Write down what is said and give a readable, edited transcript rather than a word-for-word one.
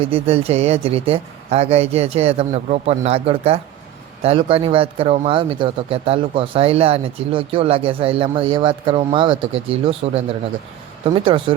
દીધેલ છે. એ જ રીતે આ ગાય જે છે એ તમને પ્રોપર નાગડકા તાલુકાની વાત કરવામાં આવે મિત્રો, તો કે તાલુકો સાયલા અને જિલ્લો કયો લાગે સાયલામાં એ વાત કરવામાં આવે તો કે જિલ્લો સુરેન્દ્રનગર. તો મિત્રો.